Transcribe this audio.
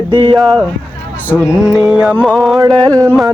দিয়া সুন্নিয়া মডেল।